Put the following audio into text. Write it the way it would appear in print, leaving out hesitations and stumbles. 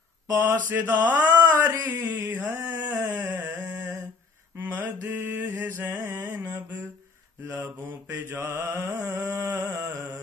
पासदारी है, मदह ज़ैनब लबों पे जा।